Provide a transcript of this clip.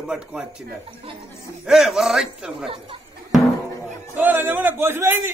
పట్టుకొని వచ్చింది. ఏ వర్రైట్ అనుకున్నా. గోసిపోయింది.